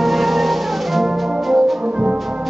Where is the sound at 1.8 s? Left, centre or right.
Centre.